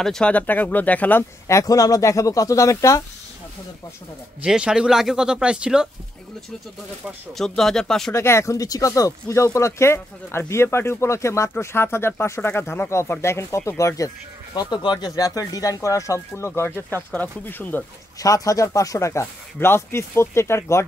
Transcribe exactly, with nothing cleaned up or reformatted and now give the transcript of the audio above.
সাড়ে ছ হাজার টাকাগুলো দেখালাম। এখন আমরা দেখাবো কত দামেরটা? সাত হাজার পাঁচশো টাকা। যে শাড়িগুলো আগে কত প্রাইস ছিল? এগুলো ছিল চোদ্দ হাজার পাঁচশো। চোদ্দ হাজার পাঁচশো টাকা। এখন দিচ্ছি কত? পূজা উপলক্ষে আর বিয়ে পার্টি উপলক্ষে মাত্র সাত হাজার পাঁচশো টাকা ধামাকা অফার। দেখেন কত গর্জেস, কত gorgeous raffle design করা, সম্পূর্ণ গর্জেস কাজ করা, খুবই সুন্দর। সাত হাজার পাঁচশো টাকা। ব্লাউজ পিস প্রত্যেকটার।